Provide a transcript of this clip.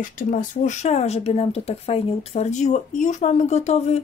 Jeszcze masło shea, żeby nam to tak fajnie utwardziło i już mamy gotowy.